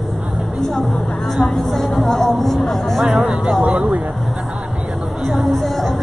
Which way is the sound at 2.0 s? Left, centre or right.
Centre.